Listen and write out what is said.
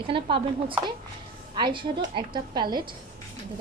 এখানে পাবেন হচ্ছে আইশ্যাডো একটা প্যালেট।